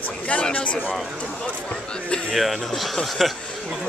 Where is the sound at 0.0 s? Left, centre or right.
Left.